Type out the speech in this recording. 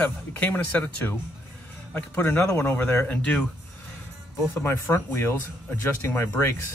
It came in a set of two. I could put another one over there and do both of my front wheels, adjusting my brakes.